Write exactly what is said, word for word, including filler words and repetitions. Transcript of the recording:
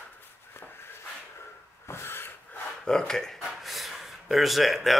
Okay, there's that. Now.